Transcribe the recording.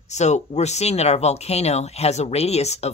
So we're seeing that our volcano has a radius of